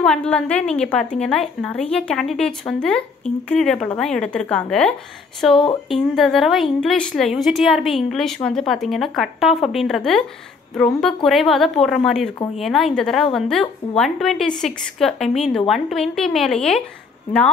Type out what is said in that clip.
1லேருந்தே நீங்கள் பார்த்தீங்கன்னா நிறைய கேண்டிடேட்ஸ் வந்து இன்க்ரீடபிளாக தான் எடுத்திருக்காங்க. ஸோ இந்த தடவை இங்கிலீஷில் யூஜிடிஆர்பி இங்கிலீஷ் வந்து பார்த்திங்கன்னா கட் ஆஃப் அப்படின்றது ரொம்ப குறைவாக தான் போடுற மாதிரி இருக்கும். ஏன்னா இந்த தடவை வந்து 126க்கு, ஐ மீன் இந்த 120 மேலேயே.